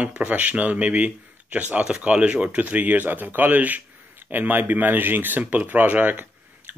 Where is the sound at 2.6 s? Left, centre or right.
Right.